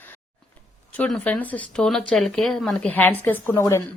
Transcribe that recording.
చూడండి friends, stone వచ్చేళ్ళకి మనకి హ్యాండ్స్కి వేసుకున్నా కూడా.